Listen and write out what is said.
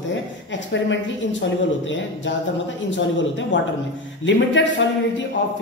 हैं, experimentally insoluble होते हैं, ज्यादातर मतलब इनसॉल्युबल होते हैं वाटर में। Limited solubility of.